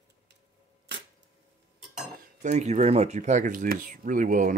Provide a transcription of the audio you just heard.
Thank you very much. You packaged these really well and